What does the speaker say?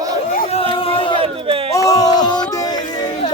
Geri geldi be. O.